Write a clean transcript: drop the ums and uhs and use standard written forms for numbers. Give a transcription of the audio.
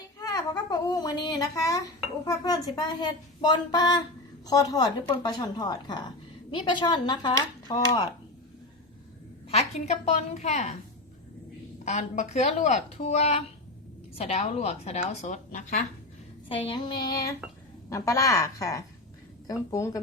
ค่ะพบกับป้าอูมื้อนี้นะคะ อูพาเพื่อนสิพาเฮ็ดป่นปลาคอทอดหรือป่นปลาช่อนทอดค่ะ มีปลาช่อนนะคะ ทอด ผักกินกับป่นค่ะ บะเขือลวกถั่ว สะเดาลวกสะเดาสดนะคะ ใส่หยังแน่ น้ำปลาร้าค่ะ เครื่องปรุงก็